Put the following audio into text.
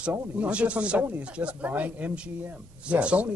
Sony is just buying MGM. Yes. Sony.